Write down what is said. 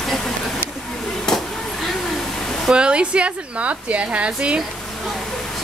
Well, at least he hasn't mopped yet, has he?